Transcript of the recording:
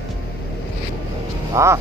Đó.